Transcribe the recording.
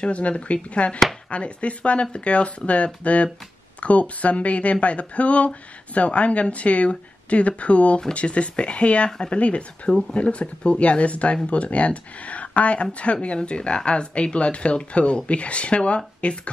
Shows another creepy clown, and it's this one of the girls, the corpse sunbathing by the pool. So I'm going to do the pool, which is this bit here. I believe it's a pool. It looks like a pool. Yeah, there's a diving board at the end. I am totally going to do that as a blood-filled pool because you know what? It's